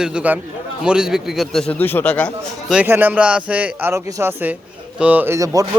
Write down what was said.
দোকান, মরিচ বিক্রি করতেছে 200 টাকা। তো এখানে আমরা আছে আরো কিছু আছে। তো এই যে বটবটি।